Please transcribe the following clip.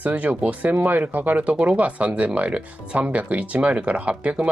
通常5000マイルかかるところが3000マイル、301マイルから800マ